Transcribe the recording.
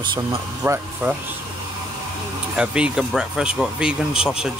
Some breakfast, a vegan breakfast. We've got vegan sausage.